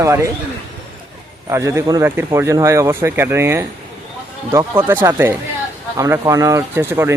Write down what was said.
পারি। আর যদি কোনো ব্যক্তির প্রয়োজন হয়, অবশ্যই ক্যাটারিংয়ে দক্ষতার সাথে আমরা খাওয়ানোর চেষ্টা করি।